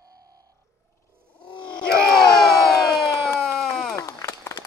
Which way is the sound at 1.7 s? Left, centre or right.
Left.